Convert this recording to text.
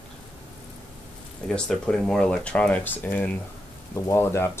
I guess they're putting more electronics in the wall adapter.